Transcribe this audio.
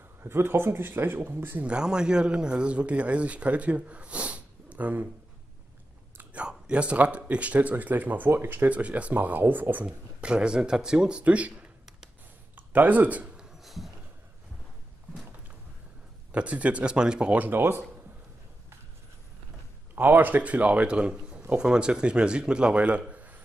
Es wird hoffentlich gleich auch ein bisschen wärmer hier drin. Es ist wirklich eisig kalt hier. Ja, erste Rad, ich stelle es euch gleich mal vor. Ich stelle es euch erstmal rauf auf den Präsentationstisch. Da ist es. Das sieht jetzt erstmal nicht berauschend aus, aber steckt viel Arbeit drin. Auch wenn man es jetzt nicht mehr sieht mittlerweile.